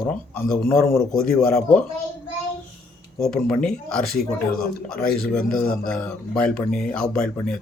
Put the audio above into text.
அந்த இன்னொரு முறை கொதி வரப்போ ஓப்பன் பண்ணி அரிசி கொட்டிடுறோம். ரைஸ் வெந்தது அந்த பாயில் பண்ணி ஆஃப் பாயில் பண்ணி.